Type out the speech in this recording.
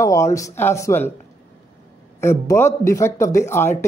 Valves as well. A birth defect of the aortic